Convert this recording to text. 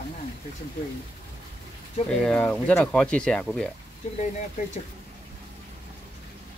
Cây sâm quỳ. Thì cũng rất là khó chia sẻ quý vị ạ. Trước đây là cây trực.